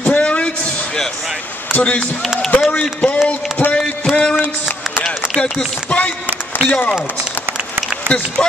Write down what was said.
Parents, Yes. To these very bold, brave parents, that despite the odds, despite